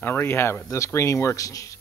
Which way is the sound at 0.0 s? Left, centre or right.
Left.